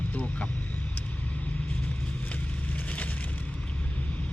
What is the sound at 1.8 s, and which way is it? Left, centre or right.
Vehicle, left.